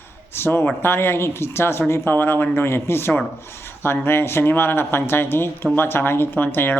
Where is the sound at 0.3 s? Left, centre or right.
Left.